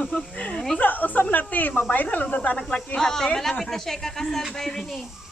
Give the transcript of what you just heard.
Usa man nati, ma-viral ang tatanag laki hate. Oo, malapit na siya ikakasal by Rene.